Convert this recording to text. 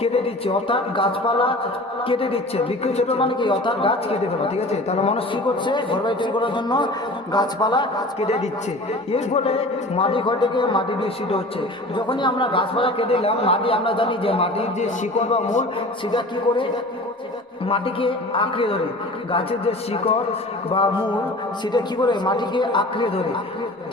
কেটে দিচ্ছে, অর্থাৎ গাছপালা কেটে দিচ্ছে। বৃক্ষছেদন মানে কি? অর্থাৎ গাছ কেটে ফেলা, ঠিক আছে? তাহলে মানুষ কী করছে? ঘর বাড়ি তৈরি করার জন্য গাছপালা কেটে দিচ্ছে। এর ফলে মাটি ক্ষয় থেকে মাটি দূষিত হচ্ছে। যখনই আমরা গাছপালা কেটে দিলাম, মাটি, আমরা জানি যে মাটির যে শিকড় বা মূল, সেটা কী করে? মাটিকে আঁকড়ে ধরে। গাছের যে শিকড় বা মূল, সেটা কী করে? মাটিকে আঁকড়ে ধরে।